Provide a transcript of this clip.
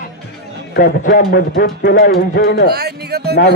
कब्जा मजबूत केला विजयनं.